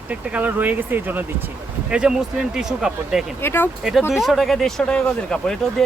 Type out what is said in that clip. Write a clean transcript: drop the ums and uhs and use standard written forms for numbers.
একটা কালার রয়ে গেছে, এই জন্য দিচ্ছি। এই যে মুসলিম টিস্যু কাপড় দেখেন, এটাও এটা 200 টাকা 150 টাকা গজের কাপড়, এটাও দিয়ে।